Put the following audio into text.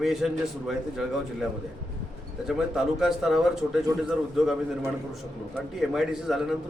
अधिवेशन जे सुरू आहे ते जळगाव जिल्ह्यामध्ये आहे. त्याच्यामुळे तालुका स्तरावर छोटे छोटे जर उद्योग आम्ही निर्माण करू शकलो, कारण ती MIDC झाल्यानंतर.